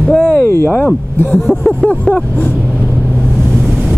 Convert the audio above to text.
Hey, I am.